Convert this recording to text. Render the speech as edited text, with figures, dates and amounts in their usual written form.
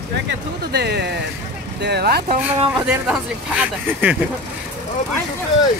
Será que é tudo de lata? Vamos pegar uma madeira e dar umas limpadas. Ó, o bicho feio.